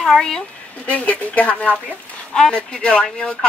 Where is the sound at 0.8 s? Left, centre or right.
Left.